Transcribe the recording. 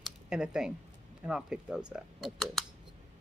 in the thing. And I'll pick those up with this.